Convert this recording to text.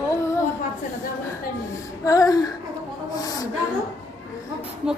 পারছে না, যা বলিস তাই।